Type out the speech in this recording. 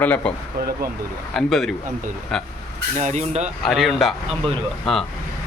കുഴലപ്പം. കുഴലപ്പം 50 രൂപ. 50 രൂപ. 50 രൂപ. പിന്നെ അരിയുണ്ട. അരിയുണ്ട. 50 രൂപ. ആ.